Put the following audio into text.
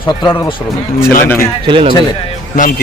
17-18 বছর হবে। ছেলে না মেয়ে? ছেলে না? ছেলে। নাম কি?